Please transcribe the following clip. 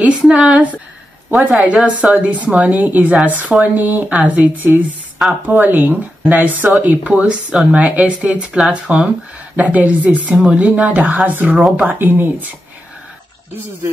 Listeners, what I just saw this morning is as funny as it is appalling. And I saw a post on my estate platform that there is a semolina that has rubber in it. This is the